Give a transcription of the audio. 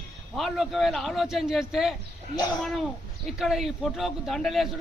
వాళ్ళు ఒకవేళ ఆలోచన చేస్తే ఇవాళ మనం ఇక్కడ ఈ ఫోటోకు దండలేసుడు.